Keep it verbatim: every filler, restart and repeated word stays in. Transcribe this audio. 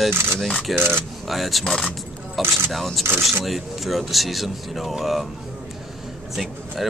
I, I think uh, I had some up and, ups and downs personally throughout the season. You know, um, I think I